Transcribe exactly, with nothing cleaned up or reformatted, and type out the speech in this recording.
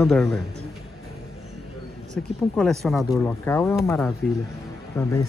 Sunderland. Isso aqui para um colecionador local é uma maravilha. Também.